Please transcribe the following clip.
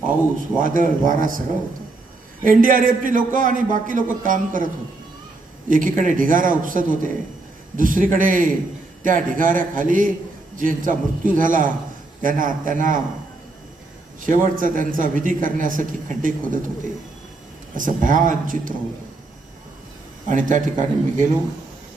पाऊस, वादळ, वारा सगळं होतं. NDRFची लोक आणि बाकी लोक काम करत होते. एकीकडे ढिगारा उपसत होते, दुसरीकडे त्या ढिगाऱ्याखाली ज्यांचा मृत्यू झाला त्यांना त्यांना शेवटचा त्यांचा विधी करण्यासाठी खड्डे खोदत होते. असं भयान चित्र होतं. आणि त्या ठिकाणी मी गेलो.